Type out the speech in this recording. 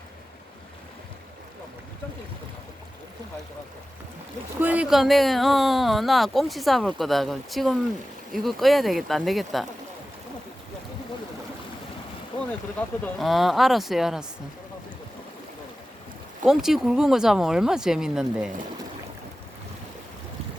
엄청 많이 들어갔어. 그러니까 나 꽁치 잡을 거다. 그럼 지금 이거 꺼야 되겠다. 안 되겠다. 손에 들어갔거든. 어, 알았어요, 알았어. 꽁치 굵은 거 잡으면 얼마나 재밌는데.